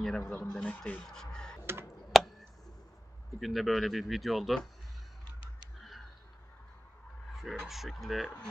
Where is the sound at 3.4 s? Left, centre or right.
Centre.